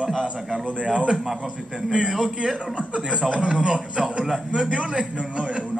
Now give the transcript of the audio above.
A sacarlo de out más consistente. Ni Dios quiero, ¿no? Esa bola, no, esa bola. No es de. No, es una.